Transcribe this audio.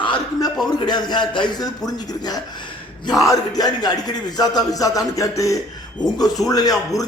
யாருக்குமே பவர் கிடையாதுங்க. தயவுசெய்து புரிஞ்சுக்கிறீங்க. யாருக்கிட்டயா நீங்கள் அடிக்கடி விசாத்தா விசாத்தான்னு கேட்டு உங்கள் சூழ்நிலையை.